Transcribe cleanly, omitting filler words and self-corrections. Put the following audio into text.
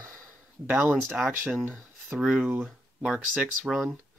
Balanced action through Mark 6 run.